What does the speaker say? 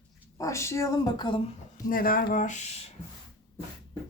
Başlayalım bakalım neler var.